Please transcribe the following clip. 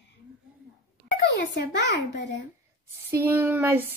Você conhece a Bárbara? Sim, mas